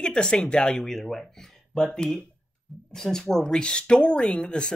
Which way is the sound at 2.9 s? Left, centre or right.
Centre.